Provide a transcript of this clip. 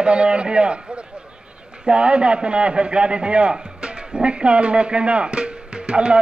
مان دیاں، کیا بات نا سب گاݙی دیاں، سکھاں لوکیں دا، اللہ۔